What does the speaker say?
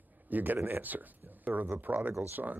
You get an answer. Or the prodigal son.